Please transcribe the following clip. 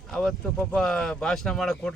ಅವತ್ತು ಪಾಪ ಭಾಷಣ ಮಾಡಕ್ಕೆ.